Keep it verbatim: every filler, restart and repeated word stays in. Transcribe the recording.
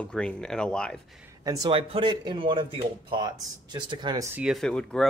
Green and alive. And so I put it in one of the old pots just to kind of see if it would grow.